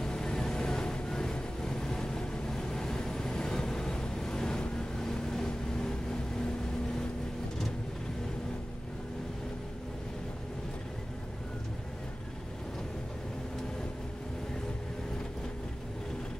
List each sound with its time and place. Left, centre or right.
0.0 s vehicle: centre